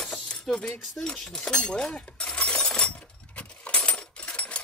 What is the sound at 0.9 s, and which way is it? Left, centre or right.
Speech, centre.